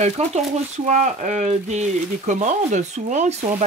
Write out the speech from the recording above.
Quand on reçoit des commandes, souvent ils sont emballés.